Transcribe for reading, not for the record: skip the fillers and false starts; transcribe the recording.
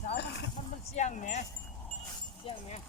มันเสี่ยงแหม เสี่ยงแหม